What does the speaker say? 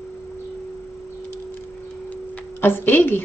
Az égi.